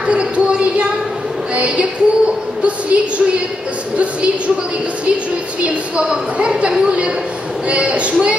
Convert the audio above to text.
Територія, яку досліджували і досліджують своїм словом Герта Мюллер, Шмель.